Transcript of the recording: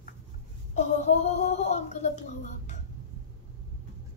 Oh, I'm gonna blow up.